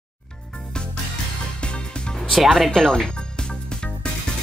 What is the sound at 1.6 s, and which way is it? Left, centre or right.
Music, left.